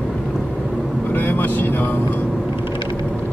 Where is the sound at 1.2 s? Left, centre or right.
Left.